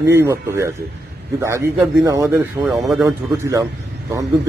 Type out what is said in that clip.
নিয়েই মত্ত হয়ে আছে। কিন্তু আগেকার দিনে আমাদের সময় আমরা যখন ছোট ছিলাম তখন কিন্তু।